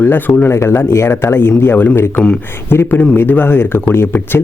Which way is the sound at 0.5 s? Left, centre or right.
Left.